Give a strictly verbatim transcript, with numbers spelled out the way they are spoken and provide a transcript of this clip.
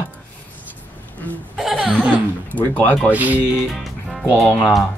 嗯，會改一改啲光啦。